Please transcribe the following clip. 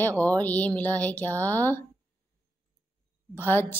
और ये मिला है क्या, भाजी।